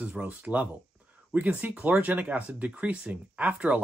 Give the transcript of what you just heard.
Roast level. We can see chlorogenic acid decreasing after a